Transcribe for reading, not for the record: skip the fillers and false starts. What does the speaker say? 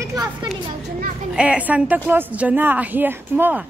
Santa Claus Jonah ahi maw.